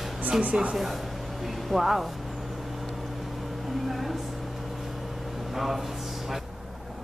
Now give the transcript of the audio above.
Sì. Wow. Anywhere else? No, it's